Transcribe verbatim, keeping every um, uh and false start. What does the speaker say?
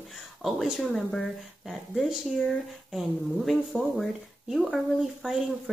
Always remember that this year and moving forward, you are really fighting for